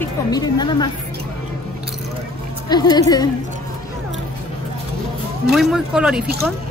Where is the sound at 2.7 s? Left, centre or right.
Centre.